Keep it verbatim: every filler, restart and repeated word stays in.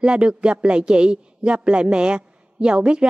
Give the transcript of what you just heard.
là được gặp lại chị, gặp lại mẹ. Dẫu biết.